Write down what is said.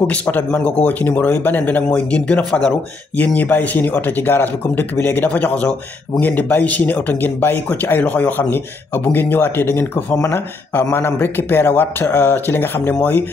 Ku gis oto bi mën nga ko woo ci numéro yi. Beneen bi nag mooy ngeen gën a fagaru, yéen ñi bàyyi seeni oto ci garage bi, comme dëkk bi léegi dafa jaxasoo, bu ngeen di bàyyi seeni oto ngeen bàyyi ko ci ay loxo yoo xam ni bu ngeen ñëwaatee da ngeen ko fa mën a maanaam récupérer waat ci li nga xam ne mooy.